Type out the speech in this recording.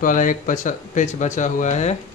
वाला एक पेच बचा हुआ है।